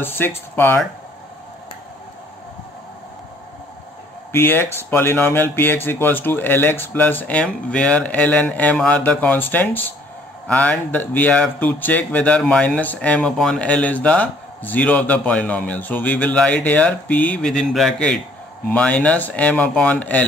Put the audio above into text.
Sixth part, px, polynomial px equals to Lx plus m, where L and m are the constants, and we have to check whether minus m upon L is the zero of the polynomial. So we will write here p within bracket minus m upon L.